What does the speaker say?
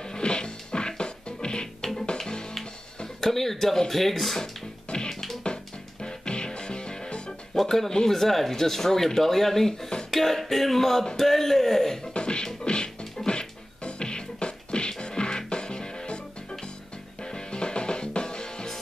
Come here, devil pigs. What kind of move is that? You just throw your belly at me? Get in my belly!